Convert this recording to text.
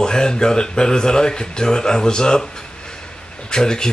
Hand got it better than I could do it. I was up. I tried to keep